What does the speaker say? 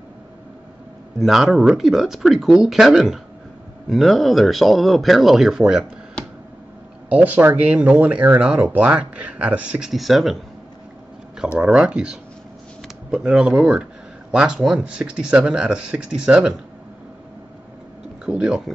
Not a rookie, but that's pretty cool. Kevin. Another solid little parallel here for you. All-Star game, Nolan Arenado, black out of 67. Colorado Rockies. Putting it on the board. Last one, 67 out of 67. Cool deal.